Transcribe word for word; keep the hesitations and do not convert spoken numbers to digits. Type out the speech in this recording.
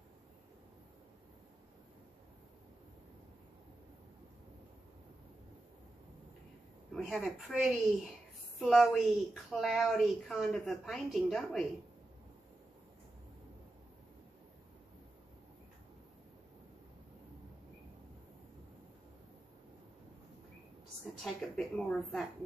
We have a pretty flowy, cloudy kind of a painting, don't we? Just going to take a bit more of that.